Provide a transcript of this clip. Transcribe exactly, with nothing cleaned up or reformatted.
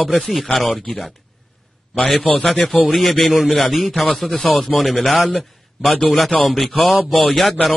حسابرسی قرار گیرد و حفاظت فوری بین المللی توسط سازمان ملل و دولت آمریکا باید برای.